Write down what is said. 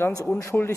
Ganz unschuldig.